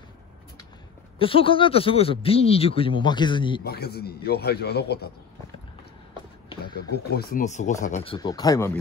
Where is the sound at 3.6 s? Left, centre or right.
Left.